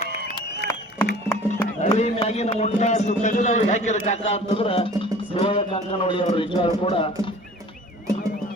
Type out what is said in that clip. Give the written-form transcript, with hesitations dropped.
ಹಳ್ಳಿ ಮ್ಯಾಗಿನ ಮುಂಡಾಸು ತೆಗೆದವ್ರಿಗೆ ಹಾಕಿದ ಕಾಕ ಅಂತಂದ್ರ ಶಿವಯ್ಯ ಕಂಕನೋಡಿ ಅವರು ನಿಜವಾಗ್ಲೂ ಕೂಡ.